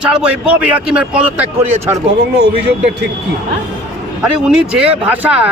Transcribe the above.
ছাড়বো, এই ববি হাকিমের পদত্যাগ করিয়ে ছাড়বো। তমোঘ্ন অভিযোগটা ঠিক কি? আরে উনি যে ভাষা।